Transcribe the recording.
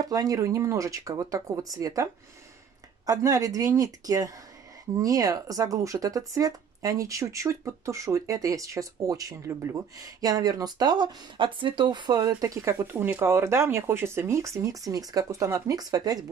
Планирую немножечко вот такого цвета. Одна или две нитки не заглушат этот цвет. Они чуть-чуть подтушуют. Это я сейчас очень люблю. Я, наверное, устала от цветов, таких как вот Unicolor, да. Мне хочется микс, микс, микс. Как устану от миксов, опять